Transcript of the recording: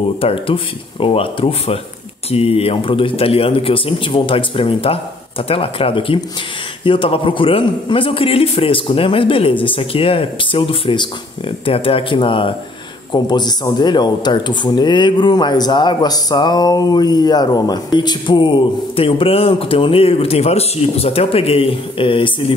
O tartufe, ou a trufa, que é um produto italiano que eu sempre tive vontade de experimentar, tá até lacrado aqui, e eu tava procurando, mas eu queria ele fresco, né? Mas beleza, esse aqui é pseudo fresco. Tem até aqui na composição dele, ó, o tartufo negro, mais água, sal e aroma. E tipo, tem o branco, tem o negro, tem vários tipos. Até eu peguei esse livro.